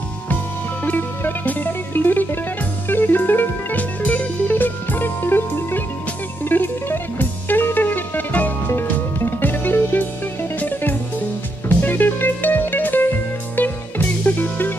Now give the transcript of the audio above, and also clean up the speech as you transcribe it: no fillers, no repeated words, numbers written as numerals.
(no speech)